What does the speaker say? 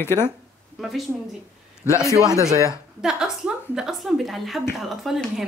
كده. مفيش من دي. لا، في واحدة زيها. ده أصلا بتاع اللحاف بتاع الأطفال اللي هنا.